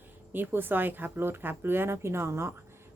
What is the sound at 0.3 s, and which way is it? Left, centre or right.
A woman's voice, right.